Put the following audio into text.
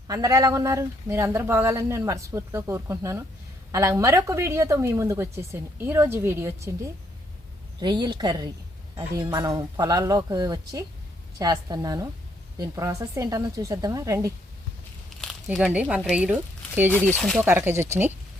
అందరూ ఎలా ఉన్నారు? మీరు అందరూ బాగాలని నేను మనస్ఫూర్తిగా కోరుకుంటున్నాను. అలా మరొక వీడియోతో మీ ముందుకు వచ్చేసాను. ఈరోజు వీడియో వచ్చింది రొయ్యల కర్రీ. అది మనం పొలాల్లోకి వచ్చి చేస్తున్నాను. దీని ప్రాసెస్ ఏంటన్నా చూసేద్దామా రండి. ఇదిగోండి, మన రొయ్యలు కేజీ తీసుకుంటే ఒక అర కేజీ వచ్చినాయి.